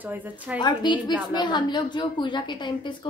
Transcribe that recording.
Choice अच्छा है। और बीच बीच में हम लोग जो पूजा के टाइम पे इसको।